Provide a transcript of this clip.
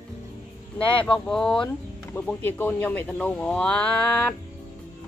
ណែបងប្អូនមើលពងទាកូនខ្ញុំឯតំណងអត់។